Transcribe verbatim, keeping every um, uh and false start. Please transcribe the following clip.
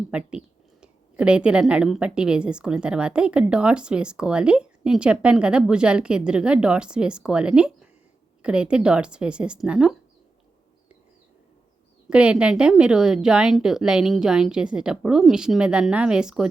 పట్టి. ఇక్కడైతే ఇలా నడుము పట్టి వేసేసుకున్న తర్వాత ఇక్కడ డాట్స్ వేసుకోవాలి. నేను చెప్పాను కదా భుజాలకి ఎదురుగా డాట్స్ వేసుకోవాలని. ఇక్కడైతే డాట్స్ వేసేస్తున్నాను. ఇక్కడ ఏంటంటే మీరు joint lining joint చేసేటప్పుడు మిషన్ మీద అన్నా వేసుకోవచ్చు.